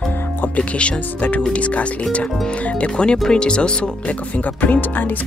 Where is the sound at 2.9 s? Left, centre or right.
Left.